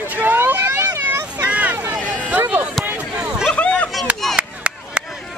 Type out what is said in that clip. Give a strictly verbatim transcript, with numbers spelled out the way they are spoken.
Control. Dribble.